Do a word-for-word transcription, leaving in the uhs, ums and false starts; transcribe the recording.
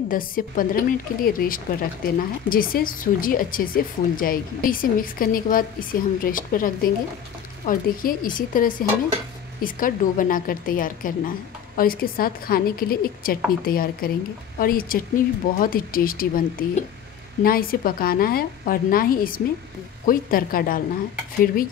दस से पंद्रह मिनट के लिए रेस्ट पर रख देना है, जिससे सूजी अच्छे से फूल जाएगी। तो इसे मिक्स करने के बाद इसे हम रेस्ट पर रख देंगे। और देखिए इसी तरह से हमें इसका डो बनाकर तैयार करना है। और इसके साथ खाने के लिए एक चटनी तैयार करेंगे। और ये चटनी भी बहुत ही टेस्टी बनती है। ना इसे पकाना है और ना ही इसमें कोई तड़का डालना है, फिर भी।